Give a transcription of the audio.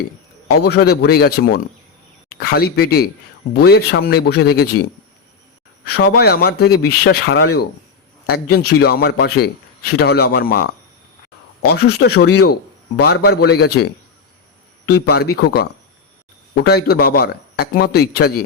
অবসাদে ভরে গেছে মন। খালি পেটে বইয়ের সামনে বসে থেকেছি। সবাই আমার থেকে বিশ্বাস হারালেও একজন ছিল আমার পাশে, সেটা হলো আমার মা। অসুস্থ শরীরও বারবার বলে গেছে, তুই পারবি খোকা, ওটাই তোর বাবার একমাত্র ইচ্ছা যে।